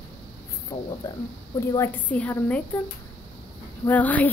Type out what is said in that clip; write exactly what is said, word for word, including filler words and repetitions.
Full of them. Would you like to see how to make them? Well,